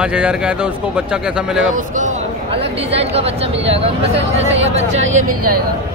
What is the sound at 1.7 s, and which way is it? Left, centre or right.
Speech, right.